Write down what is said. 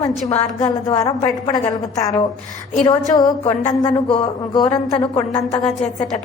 మంచి మార్గాల ద్వారా బయటపడగలుగుతారు. ఈరోజు కొండంతను గోరంతను కొండంతగా చేసేటటువంటి.